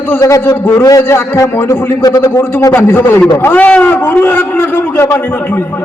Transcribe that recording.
এইটো জেগাত য'ত গৰুৱে যে আগ খাই মইনো ফুলিম, তাতে গৰুটো মই বান্ধি থ'ব লাগিব। গৰু এক নাখাব কিয় বান্ধি নথলি?